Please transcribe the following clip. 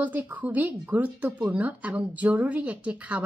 বলতে খুবই গুরুত্বপূর্ণ এবং জরুরি একটি খাবার।